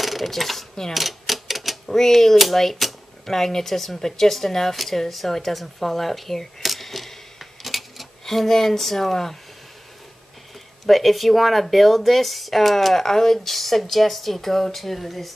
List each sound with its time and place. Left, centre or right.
0.0 s speech: centre
0.9 s typewriter: centre
1.9 s speech: centre
6.7 s camera: centre
7.6 s a sound: centre
8.3 s speech: centre
10.9 s speech: centre